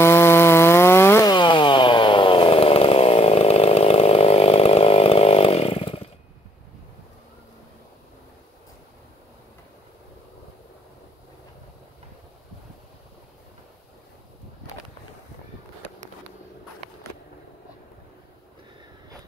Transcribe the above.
(no speech)